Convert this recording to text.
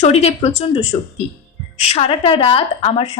শরীরে প্রচণ্ড শক্তি। সারাটা রাত আমার।